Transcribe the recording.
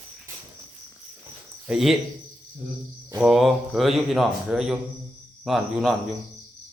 ไอ้อี โอ้ เผลออยู่พี่น้อง เผลออยู่ นอนอยู่ นอนอยู่